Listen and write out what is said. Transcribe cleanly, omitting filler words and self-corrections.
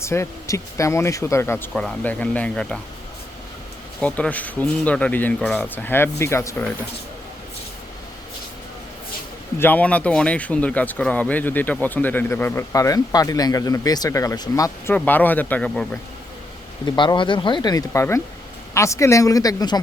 ঠিক তেমনই সুতার কাজ করা। দেখেন লেহেঙ্গাটা কতটা সুন্দর একটা ডিজাইন করা আছে, হ্যাভি কাজ করা। এটা জামানা তো অনেক সুন্দর কাজ করা হবে। যদি এটা পছন্দ, এটা নিতে পারেন। পার্টি লেহেঙ্গার জন্য বেস্ট একটা কালেকশন, মাত্র 12,000 টাকা পড়বে। যদি 12,000 হয় এটা নিতে পারবেন। আজকে লেহেঙ্গাগুলো কিন্তু একদম।